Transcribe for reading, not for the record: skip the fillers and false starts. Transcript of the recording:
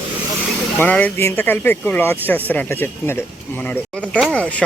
మనోడు దీంతో కలిపి ఎక్కువ వ్లాగ్స్ చేస్తారంట చెప్తున్నాడు మనోడు. అంట.